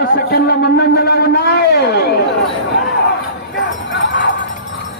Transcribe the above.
సెకండ్ల ముందంజలో ఉన్నాయి.